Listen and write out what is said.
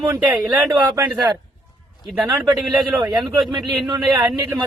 ఉంటే ఇలాంటివి ఆపండి సార్. ఈ దన్నానపేట విలేజ్ లో ఎన్క్రోచ్మెంట్లు ఎన్ని ఉన్నాయో అన్నిటి.